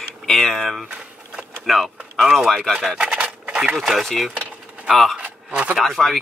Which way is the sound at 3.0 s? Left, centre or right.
Right.